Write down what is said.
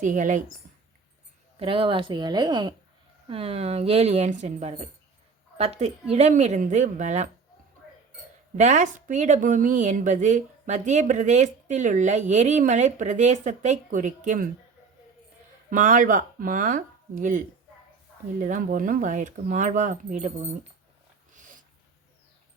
கிரகவாசிகளை aliens என்பார்கள். 10. இடமிருந்து வலம். டேஸ் பீடபூமி என்பது மத்திய பிரதேசத்தில் உள்ள எரிமலை பிரதேசத்தை குறிக்கும். மால்வா. மா இல் இல்லு தான் போடணும், வாயிருக்கு. மால்வா பீடபூமி.